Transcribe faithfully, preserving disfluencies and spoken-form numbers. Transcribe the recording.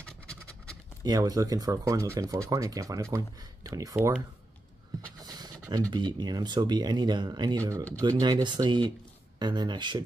Yeah, I was looking for a coin, looking for a coin. I can't find a coin. twenty-four. I'm beat, man. I'm so beat. I need a, I need a good night of sleep, and then I should.